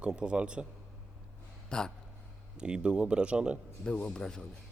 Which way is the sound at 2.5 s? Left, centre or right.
Centre.